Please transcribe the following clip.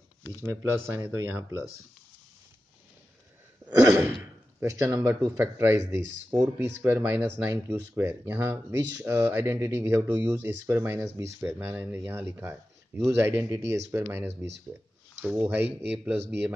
बीच में plus sign है तो यहाँ plus. Question number 2, factorize this 4p square minus 9q square. यहाँ which identity we have to use? A square minus b square. मैंने यहाँ लिखा है use identity a square minus b square, तो वो है a plus b, a.